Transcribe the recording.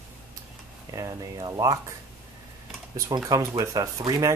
And a lock. This one comes with three